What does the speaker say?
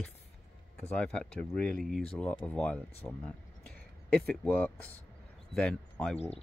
Because I've had to really use a lot of violence on that. If it works, then I will